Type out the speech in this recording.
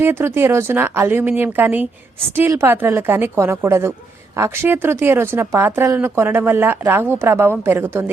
అక్షయ తృతీయ రోజున అల్యూమినియం కానీ స్టీల్ పాత్రలు కానీ కొనకూడదు. అక్షయ తృతీయ రోజున పాత్రలను కొనడం వల్ల రాహువు ప్రభావం పెరుగుతుంది.